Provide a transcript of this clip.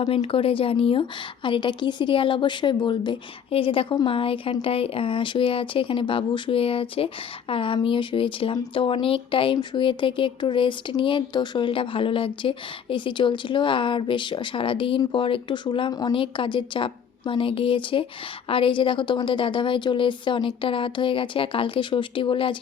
Comment করে জানিও। আর এটা কী সিরিয়াল অবশ্যই বলবে। এই যে দেখো মা এখানটায় শুয়ে আছে, এখানে বাবু শুয়ে আছে, আর আমিও শুয়েছিলাম। তো অনেক টাইম শুয়ে থেকে একটু রেস্ট নিয়ে তো শরীরটা ভালো লাগছে, এসি চলছিল। আর বেশ সারাদিন পর একটু শুলাম, অনেক কাজের চাপ মানে গিয়েছে। আর এই যে দেখো তোমাদের দাদাভাই চলে এসছে, অনেকটা রাত হয়ে গেছে। আর কালকে ষষ্ঠী বলে আজকে।